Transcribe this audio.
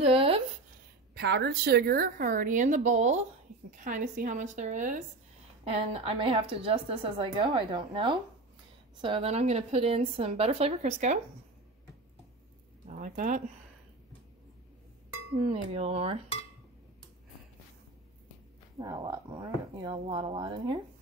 Of powdered sugar already in the bowl. You can kind of see how much there is. And I may have to adjust this as I go, I don't know. So then I'm gonna put in some butter flavor Crisco. I like that. Maybe a little more. Not a lot more, I don't need a lot in here.